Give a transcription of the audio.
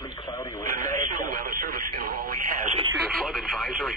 The National Weather Service in Raleigh has issued a flood advisory.